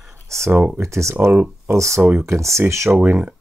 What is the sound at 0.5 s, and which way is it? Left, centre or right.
Speech, right.